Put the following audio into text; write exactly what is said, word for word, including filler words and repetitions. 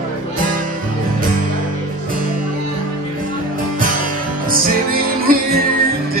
I'm sitting here.